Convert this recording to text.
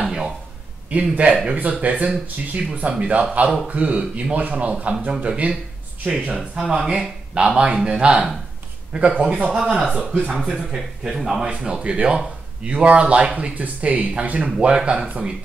한이요. In that, 여기서 that은 지시부사입니다. 바로 그 emotional 감정적인 situation 상황에 남아있는 한. 그러니까 거기서 화가 났어. 그 장소에서 계속 남아있으면 어떻게 돼요? You are likely to stay. 당신은 뭐 할 가능성이 있다?